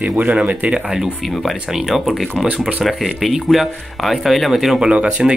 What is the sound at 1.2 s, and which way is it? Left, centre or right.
Speech, centre.